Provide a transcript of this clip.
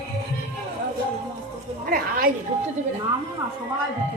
আরে আয়, ঢুকতে দেবে না। না, সবাই।